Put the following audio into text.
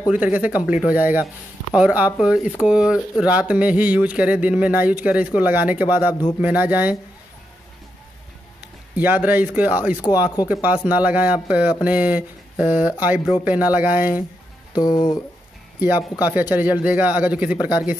पूरी तरीके से कंप्लीट हो जाएगा। और आप इसको रात में ही यूज करें, दिन में ना यूज करें। इसको लगाने के बाद आप धूप में ना जाएं। याद रहे इसको आँखों के पास ना लगाएं, आप अपने आईब्रो पे ना लगाएं, तो ये आपको काफ़ी अच्छा रिजल्ट देगा। अगर जो किसी प्रकार की।